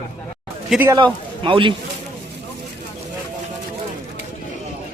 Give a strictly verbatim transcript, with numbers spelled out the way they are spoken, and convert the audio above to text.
किती गेला हो माऊली?